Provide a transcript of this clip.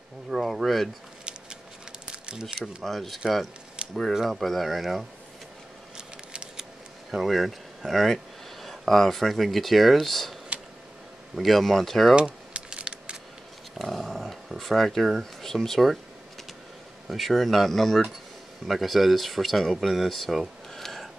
Those are all red. I just got weirded out by that right now. Kind of weird. Alright. Franklin Gutierrez. Miguel Montero. Refractor of some sort. I'm sure not numbered. Like I said, this is the first time opening this, so.